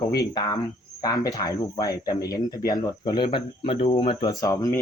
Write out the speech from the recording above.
ก็วิ่งตามไปถ่ายรูปไว้แต่ไม่เห็นทะเบียนรถก็เลยมาดูมาตรวจสอบมันมี